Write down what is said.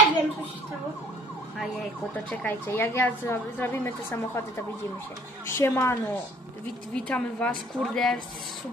Wiem, co się stało. A jejku, to czekajcie, jak ja zrobimy te samochody, to widzimy się. Siemano, witamy was, kurde, w